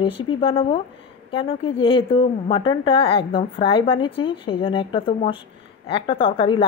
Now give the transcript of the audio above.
Recipe বানাবো, কেন কি যেহেতু মাটনটা একদম ফ্রাই বানিয়েছি সেই জন্য একটা তরকারি।